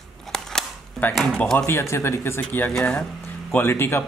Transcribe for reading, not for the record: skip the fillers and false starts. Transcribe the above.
Packing बहुत ही अच्छे तरीके से किया गया है, क्वालिटी का।